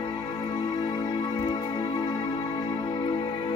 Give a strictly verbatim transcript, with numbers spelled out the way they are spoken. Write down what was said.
(no speech)